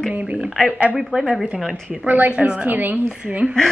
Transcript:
Maybe. We blame everything on teething. We're like, he's teething, he's teething.